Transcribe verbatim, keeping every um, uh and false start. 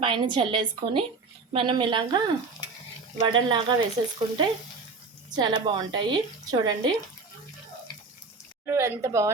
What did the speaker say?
పైన చల్లేసుకొని మనం ఇలాగా వడల్లాగా వేసేసుకుంటే చాలా బాగుంటాయి. చూడండి ఎంత బాగుంది.